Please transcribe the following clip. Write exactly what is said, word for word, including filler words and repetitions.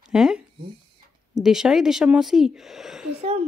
हैं? दिशा ही दिशा मौसी। दिशा।